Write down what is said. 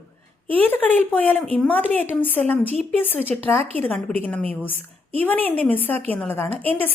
ഏത് കടയിൽ പോയാലും ഇമാതിരി ഐറ്റംസ് എല്ലാം GPS വെച്ച് ട്രാക്ക് ചെയ്ത് കണ്ടുപിടിക്കുന്ന മീവൂസ് ഇവനെ എന്തേ മിസ്സാക്കി എന്നുള്ളതാണ് എന്റെ.